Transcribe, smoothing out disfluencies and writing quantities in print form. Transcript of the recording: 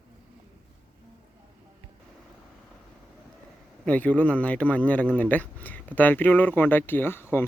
നോക്കിയുള്ളൂ, നന്നായിട്ട് മഞ്ഞിറങ്ങുന്നുണ്ട്. അപ്പോൾ താല്പര്യമുള്ളവർ കോൺടാക്റ്റ് ചെയ്യുക. ഹോം.